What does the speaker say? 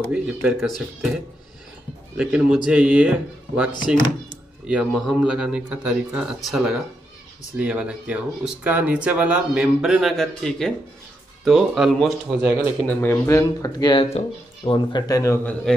भी रिपेयर कर सकते हैं। लेकिन मुझे ये वैक्सिंग या मरहम लगाने का तरीका अच्छा लगा, इसलिए ये वाला किया हूँ। उसका नीचे वाला मेम्ब्रेन अगर ठीक है तो ऑलमोस्ट हो जाएगा, लेकिन मेम्ब्रेन फट गया है तो वन फटा।